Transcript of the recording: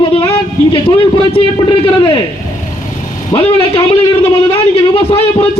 போதுதான் இங்கே தொழில் புரட்சி ஏற்பட்டிருக்கிறது. மதுவிலக்கு அமலில் இருந்த போதுதான் இங்கே விவசாய புரட்சி.